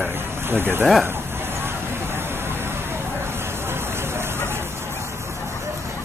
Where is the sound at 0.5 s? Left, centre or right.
Right.